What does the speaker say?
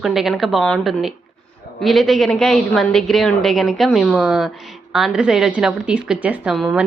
కనుక బాగుంటుంది. వీలైతే కనుక ఇది మన దగ్గరే ఉంటే కనుక మేము ఆంధ్ర సైడ్ వచ్చినప్పుడు తీసుకొచ్చేస్తాము. మన.